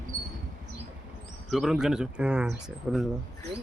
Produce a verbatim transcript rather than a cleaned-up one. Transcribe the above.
Super ఉంది Ganesh. Super ఉంది.